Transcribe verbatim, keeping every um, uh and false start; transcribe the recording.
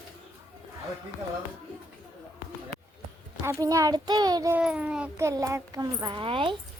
ആ, പിന്നെ അടുത്ത വീഡിയോ എല്ലാവർക്കും ബൈ.